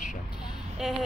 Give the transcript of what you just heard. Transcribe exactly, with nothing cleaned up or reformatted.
Eh,